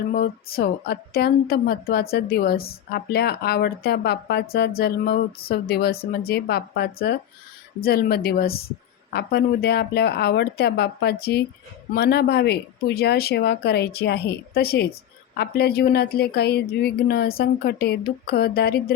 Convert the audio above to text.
जन्मोत्सव अत्यंत महत्त्वाचा दिवस. आपल्या आवडत्या बाप्पाचा जन्मोत्सव दिवस म्हणजे बाप्पाचा जन्मदिवस. आपण उद्या आपल्या आवडत्या बाप्पाची मनाभावे पूजा सेवा करायची आहे. तसेच आपल्या जीवनातले काही विघ्न, संकटे, दुःख, दारिद्र्य.